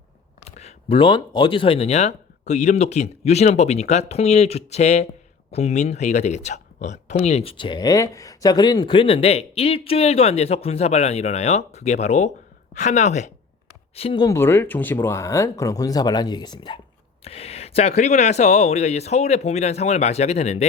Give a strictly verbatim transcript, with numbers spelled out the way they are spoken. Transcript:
물론 어디서 했느냐? 그 이름도 긴 유신헌법이니까 통일주체 국민회의가 되겠죠. 어, 통일주체. 자, 그랬, 그랬는데 일주일도 안 돼서 군사반란이 일어나요. 그게 바로 하나회, 신군부를 중심으로 한 그런 군사반란이 되겠습니다. 자, 그리고 나서 우리가 이제 서울의 봄이라는 상황을 맞이하게 되는데.